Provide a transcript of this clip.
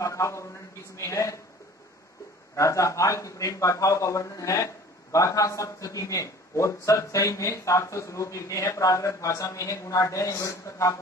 गाथाओं का वर्णन किसमें है? राजा हाल की प्रेम गाथाओं का वर्णन है गाथा सप्तशती में, और सप्तशती में 700 श्लोक लिखे हैं, प्राकृत भाषा में है। गुणाढ्य ने व्रत कथा।